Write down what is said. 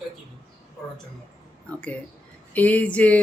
কি করার জন্য। ওকে, এই যে।